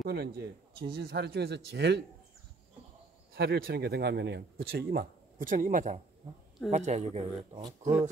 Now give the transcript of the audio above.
그거는 이제 진신사리 중에서 제일 사리를 치는 게 어떤가 하면은 부처 이마. 부처는 이마잖아. 맞지? 여기 또. 그.